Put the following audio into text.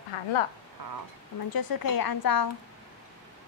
盘了。好，我们就是可以按照。